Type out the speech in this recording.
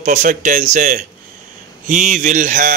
Perfect tense है। He will have.